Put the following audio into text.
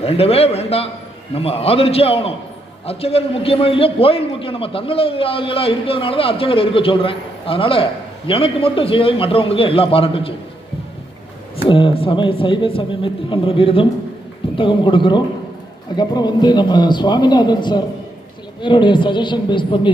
வேண்டவே வேண்டாம், நம்ம ஆதரிச்சே ஆகணும். அர்ச்சகர்கள் முக்கியமாக இல்லையோ, கோயில் முக்கியம். நம்ம தன்னலவாதிகளாக இருக்கிறதுனால தான் அர்ச்சகர் இருக்க சொல்கிறேன். அதனால் எனக்கு மட்டும் செய்யாத, மற்றவங்களுக்கு எல்லா பாராட்டும் செய்யும். சைவ சமயமித்ரன்ற விருதும் புத்தகம் கொடுக்குறோம். அதுக்கப்புறம் வந்து நம்ம சுவாமிநாதன் சார் சில பேருடைய சஜஷன் பேஸ் பண்ணி.